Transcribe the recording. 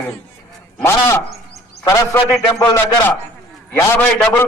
మన సరస్వతి టెంపుల్ దగ్గర 50 డబుల్.